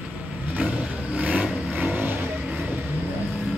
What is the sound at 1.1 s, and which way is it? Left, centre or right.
Vehicle, centre.